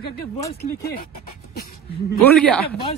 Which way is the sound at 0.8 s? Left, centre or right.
Left.